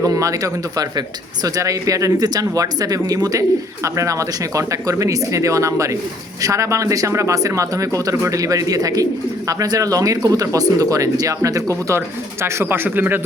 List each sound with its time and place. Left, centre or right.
0.0 s speech: right